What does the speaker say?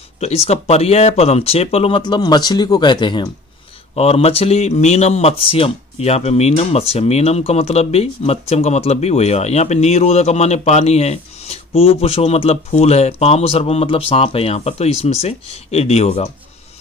तो इसका पर्याय पदम चेपलु मतलब मछली को कहते हैं, और मछली मीनम मत्स्यम, यहाँ पे मीनम मत्स्यम, मीनम का मतलब भी मत्स्यम का मतलब भी वही है। यहाँ पे नीरोदकम माने पानी है, पुष्प मतलब फूल है, पामु सर्प मतलब सांप है यहाँ पर, तो इसमें से ये डी होगा।